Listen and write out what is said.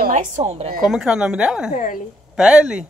Mais sombra. Como que é o nome dela? Pearly. Pearly?